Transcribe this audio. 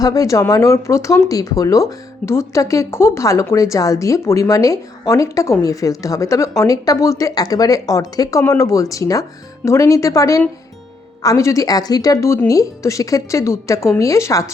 ভাবে জমানোর প্রথম টিপ হলো দুধটাকে খুব ভালো করে জাল দিয়ে পরিমাণে অনেকটা কমিয়ে ফেলতে হবে। তবে অনেকটা বলতে একেবারে অর্ধেক কমানো বলছি না, ধরে নিতে পারেন আমি যদি 1 লিটার দুধ নিই তো সেক্ষেত্রে দুধটা কমিয়ে 700